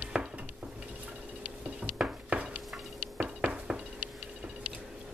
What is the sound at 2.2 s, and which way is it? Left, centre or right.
Stir, right.